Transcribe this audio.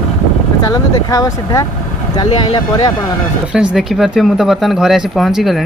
ତ ଚାଲନ୍ତୁ, ଦେଖା ହେବ ସିଧା ଜାଲି ଆଣିଲା ପରେ ଆପଣମାନଙ୍କ। ଫ୍ରେଣ୍ଡସ୍, ଦେଖିପାରୁଥିବେ, ମୁଁ ତ ବର୍ତ୍ତମାନ ଘରେ ଆସି ପହଞ୍ଚିଗଲିଣି।